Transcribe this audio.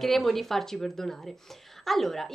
Cercheremo di farci perdonare. Allora,